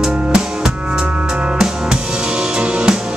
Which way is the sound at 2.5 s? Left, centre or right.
Centre.